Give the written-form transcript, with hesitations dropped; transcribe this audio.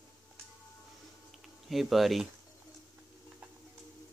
Hey, buddy.